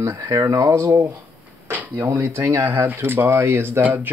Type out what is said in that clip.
Air nozzle. The only thing I had to buy is that.